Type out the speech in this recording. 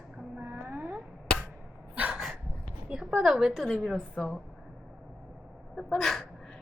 잠깐만. 이 혓바닥 왜 또 내밀었어? 혓바닥.